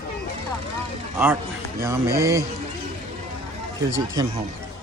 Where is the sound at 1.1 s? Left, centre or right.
Centre.